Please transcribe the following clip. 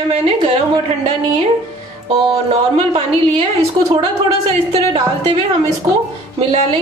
मैंने, गर्म और ठंडा नहीं है, और नॉर्मल पानी लिया है। इसको थोड़ा थोड़ा सा इस तरह डालते हुए हम इसको मिला लेंगे।